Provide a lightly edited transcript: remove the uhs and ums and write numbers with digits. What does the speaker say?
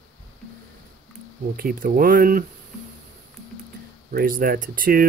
We'll keep the 1, raise that to 2.